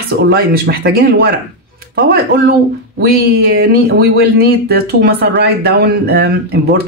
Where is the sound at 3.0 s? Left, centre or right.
Right.